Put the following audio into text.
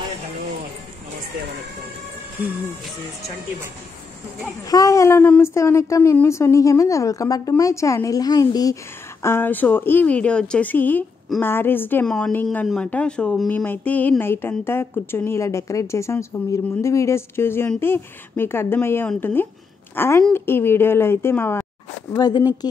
Hello, నమస్తే, vanakkam. This is Chanti Bunty. Hi, hello, నమస్తే, వనక్కం. నేను మీ Soni Hemanth. Welcome back to my channel. Hi అండి. So ఈ video వచ్చేసి marriage day morning అనమాట. సో మేమైతే నైట్ అంతా కూర్చొని ఇలా డెకరేట్ చేసాం. సో మీరు ముందు వీడియోస్ చూసి ఉంటే మీకు అర్థమయ్యే ఉంటుంది. అండ్ ఈ వీడియోలో అయితే మా వదినకి.